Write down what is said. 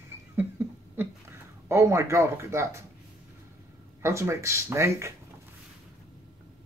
Oh my god, look at that. How to make snake.